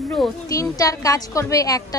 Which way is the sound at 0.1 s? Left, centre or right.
Centre.